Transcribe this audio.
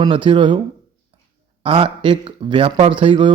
નથી રહ્યો, આ એક વ્યાપાર થઈ ગયો.